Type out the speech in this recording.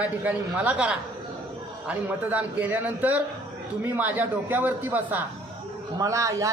ठिकाणी मला करा आणि मतदान केल्यानंतर तुम्ही माझ्या डोक्यावरती बसा. मला या.